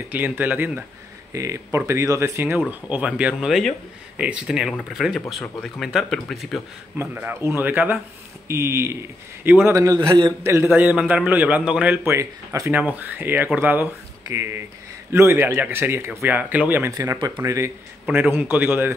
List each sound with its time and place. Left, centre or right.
0.1 s speech: right
1.3 s speech: right; by 3.3 s centre
3.3 s speech: centre
7.0 s speech: right
7.3 s speech: right
7.6 s speech: right
8.5 s a man's voice: right
9.9 s a man's voice: right
10.4 s speech: right; by 12.0 s centre
12.0 s speech: right
12.7 s speech: right
14.2 s speech: right
17.4 s speech: right
18.1 s speech: right